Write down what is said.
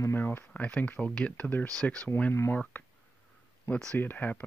The mouth. I think they'll get to their 6-win mark. Let's see it happen.